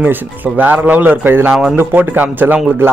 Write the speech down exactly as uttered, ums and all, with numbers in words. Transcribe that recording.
So வேறு லெவலில் இருக்கும். இது நான் வந்து போட்டு காமிச்செல்லாம் உங்களுக்கு.